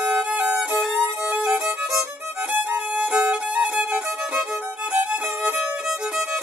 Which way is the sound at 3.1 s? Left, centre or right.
Centre.